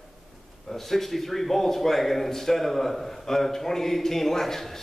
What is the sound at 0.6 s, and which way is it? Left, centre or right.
A man's voice, centre.